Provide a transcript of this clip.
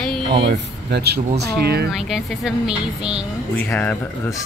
All our vegetables here. Oh my goodness, it's amazing. We have the